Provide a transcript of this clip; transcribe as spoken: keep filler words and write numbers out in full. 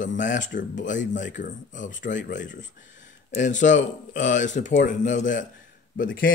A master blade maker of straight razors. And so uh, it's important to know that. But the